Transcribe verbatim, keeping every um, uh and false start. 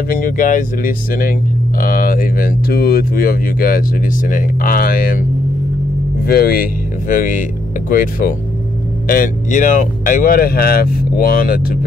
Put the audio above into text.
Having you guys listening, uh, even two or three of you guys listening, I am very, very grateful. And you know, I rather have one or two.